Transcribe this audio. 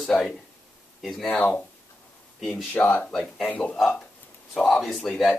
Sight is now being shot like angled up. So obviously that